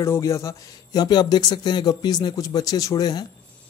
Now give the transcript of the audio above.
हो गया था। यहाँ पे आप देख सकते हैं गप्पीज़ ने कुछ बच्चे छोड़े हैं।